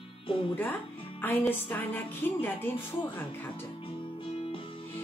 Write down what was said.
Oder eines deiner Kinder den Vorrang hatte.